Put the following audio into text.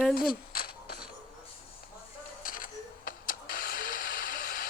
Geldim.